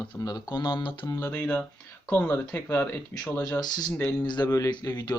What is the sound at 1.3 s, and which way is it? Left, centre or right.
Speech, centre.